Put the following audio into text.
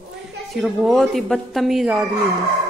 Chiro बहुत ही बदतमीज आदमी है।